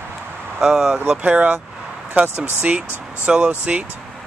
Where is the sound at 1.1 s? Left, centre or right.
Right.